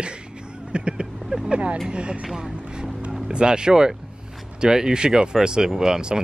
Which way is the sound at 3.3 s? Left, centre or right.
Right.